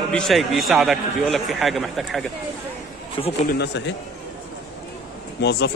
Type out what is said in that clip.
بيشيك، بيساعدك، بيقول لك في حاجة، محتاج حاجة. شوفوا كل الناس اهي موظفة.